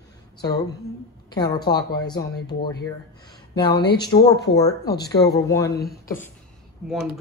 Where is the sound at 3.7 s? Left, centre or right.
Left.